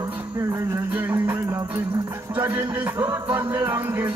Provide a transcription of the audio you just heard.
Yeah, we loving. Treading this road for the longest.